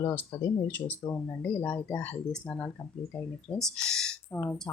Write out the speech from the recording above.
వస్తుంది, మీరు చూస్తూ ఉండండి. ఇలా అయితే హల్దీ స్నానాలు కంప్లీట్ అయినాయి ఫ్రెండ్స్.